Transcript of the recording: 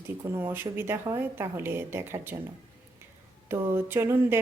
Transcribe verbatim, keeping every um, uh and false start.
যদি কোনো অসুবিধা হয় তাহলে দেখার জন্য। তো চলুন।